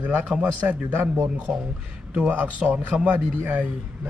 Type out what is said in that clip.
ญลักษณ์คำว่า Z อยู่ด้านบนของตัวอักษรคำว่า DDI นะ